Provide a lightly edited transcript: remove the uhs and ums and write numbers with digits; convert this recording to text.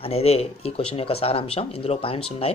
అనేదే ఈ క్వశ్చన్ యొక్క సారాంశం. ఇందులో పాయింట్స్ ఉన్నాయి.